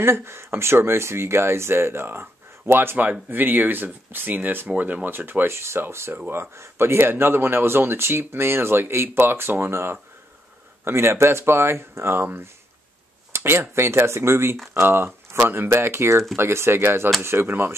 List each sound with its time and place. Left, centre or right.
0.0 s speech: right
13.3 s speech: right